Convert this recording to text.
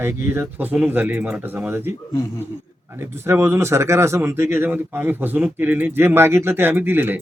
आहे की याच्यात फसवणूक झाली आहे मराठा समाजाची आणि दुसऱ्या बाजूने सरकार असं म्हणतं की याच्यामध्ये आम्ही फसवणूक केलेली नाही, जे मागितलं ते आम्ही दिलेलं आहे.